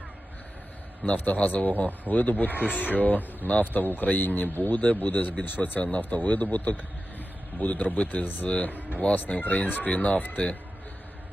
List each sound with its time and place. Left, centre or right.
1.1 s speech: left
4.7 s speech: left
8.4 s speech: left